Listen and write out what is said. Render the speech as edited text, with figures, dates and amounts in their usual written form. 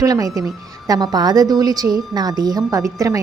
తమ పాదధూళిచే నా దేహం పవిత్రమైనది.